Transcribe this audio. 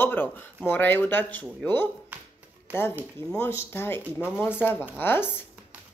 Dobro, moraju da čuju. Da vidimo šta imamo za vas.